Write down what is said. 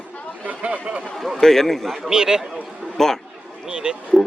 เคยเห็นจังซี่ มีเด้ บ่ มีเด้